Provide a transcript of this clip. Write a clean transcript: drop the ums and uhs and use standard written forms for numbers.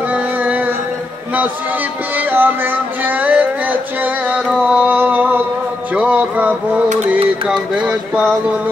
Nasipi amenđe te ćerol, čo kaburi kam već palo.